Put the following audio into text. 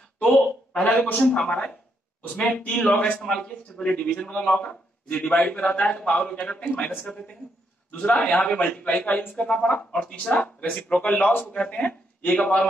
तो पहला जो क्वेश्चन था हमारा, उसमें तीन लॉ का इस्तेमाल किया। सबसे पहले डिवीजन वाला लॉ का, यदि डिवाइड पे रहता है तो पावर को क्या करते हैं, माइनस कर देते हैं। दूसरा यहाँ पे मल्टीप्लाई का यूज करना पड़ा, और तीसरा रेसिप्रोकल लॉ को कहते हैं, ए का पावर।